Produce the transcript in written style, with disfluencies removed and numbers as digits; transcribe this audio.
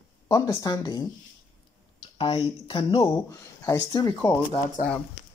Understanding, I can know, I still recall that.